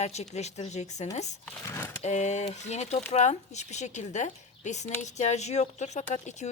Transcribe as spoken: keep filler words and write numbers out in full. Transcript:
Gerçekleştireceksiniz. Ee, yeni toprağın hiçbir şekilde besine ihtiyacı yoktur. Fakat iki